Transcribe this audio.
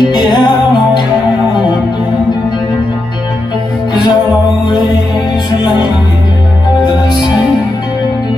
Yeah, 'cause I'll always remember you the same.